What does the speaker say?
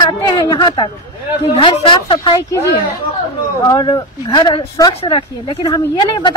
आते हैं यहाँ तक कि घर साफ सफाई कीजिए और घर स्वच्छ रखिए, लेकिन हम ये नहीं बता।